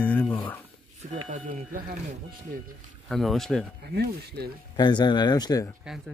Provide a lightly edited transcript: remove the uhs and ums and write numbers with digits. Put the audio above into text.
Bor. Стеклоподъёмник lar hamma yo'q ishlaydi. Hamma yoq ishlaydi. Hamma yoq ishlaydi. Konditsionerlar ham ishlaydi.